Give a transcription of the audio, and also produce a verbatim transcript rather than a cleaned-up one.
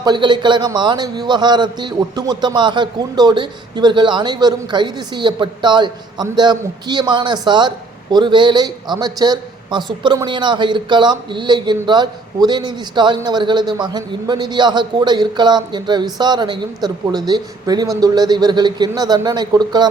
பல்கலைக்கழக மாணவி விவகாரத்தில் ஒட்டுமொத்தமாக கூண்டோடு இவர்கள் அனைவரும் கைது செய்யப்பட்டால் அந்த முக்கியமான சார் ஒருவேளை அமைச்சர் மா. சுப்பிரமணியனாக இருக்கலாம், இல்லை என்றால் உதயநிதி ஸ்டாலின் அவர்களது மகன் இன்பநிதியாக கூட இருக்கலாம் என்ற விசாரணையும் தற்பொழுது வெளிவந்துள்ளது. இவர்களுக்கு என்ன தண்டனை கொடுக்கலாம்?